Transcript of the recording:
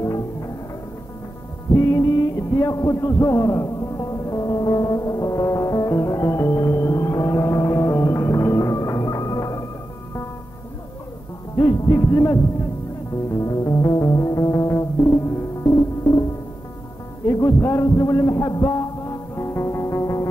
Tini d yaqut ljuhr. D ujddig d lmesk. Ig usɣar-nsn win lmḥabba.